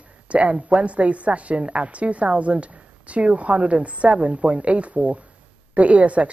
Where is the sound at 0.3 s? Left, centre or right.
Right.